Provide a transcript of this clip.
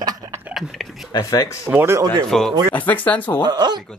FX. What is okay? For FX stands for what?